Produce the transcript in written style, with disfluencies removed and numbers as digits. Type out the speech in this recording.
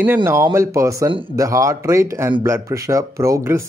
In a normal person, the heart rate and blood pressure progressively